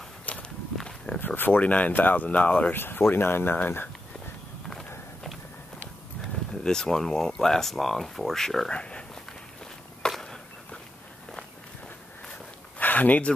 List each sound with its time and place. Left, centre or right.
0.3 s walk: left
0.7 s walk: centre
1.2 s speech: left
2.7 s speech: left
6.5 s speech: centre
8.7 s a sound: centre
12.7 s a sound: left